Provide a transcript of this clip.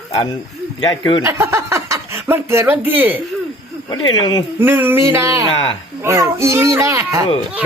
อันยายจืน มันเกิดวันที่ วันที่ 1 1 มีนา มีนา เอออีมีนา เออ